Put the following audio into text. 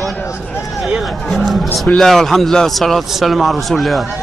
بسم الله والحمد لله والصلاة والسلام على رسول الله.